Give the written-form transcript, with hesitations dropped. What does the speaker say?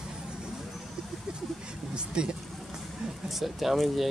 ស្ទា សចាំនិយាយ។